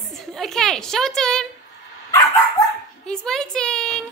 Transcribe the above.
Okay, show it to him. He's waiting.